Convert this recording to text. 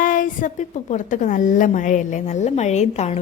Guys, അപ്പോൾ ഇപ്പോൾ പുറത്തൊക്കെ നല്ല മഴയല്ലേ, നല്ല മഴയും.